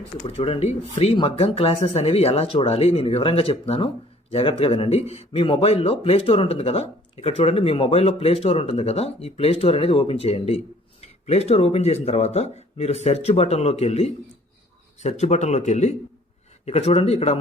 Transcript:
ఇప్పుడు చూడండి, ఫ్రీ మగ్గం క్లాసెస్ అనేవి ఎలా చూడాలి నేను వివరంగా చెప్తున్నాను, జాగ్రత్తగా వినండి. మీ మొబైల్లో ప్లే స్టోర్ ఉంటుంది కదా, ఇక్కడ చూడండి, మీ మొబైల్లో ప్లే స్టోర్ ఉంటుంది కదా, ఈ ప్లే స్టోర్ అనేది ఓపెన్ చేయండి. Play store open చేసిన తర్వాత మీరు సెర్చ్ బటన్లోకి వెళ్ళి ఇక్కడ చూడండి, ఇక్కడ.